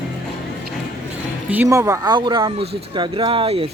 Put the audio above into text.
Zimowa aura, muzyczka gra, jest.